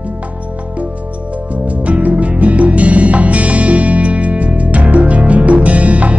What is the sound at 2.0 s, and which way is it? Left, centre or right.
Music, right.